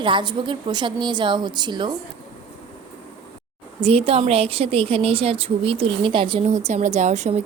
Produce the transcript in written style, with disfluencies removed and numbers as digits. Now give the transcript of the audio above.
রাজভোগের প্রসাদ নিয়ে যাওয়া হচ্ছিল। যেহেতু আমরা একসাথে এখানে এসে আর ছবি তুলিনি, তার জন্য হচ্ছে আমরা যাওয়ার সময়।